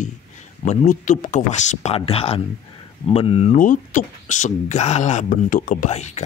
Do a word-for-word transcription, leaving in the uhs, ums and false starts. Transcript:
menutup kewaspadaan, menutup segala bentuk kebaikan.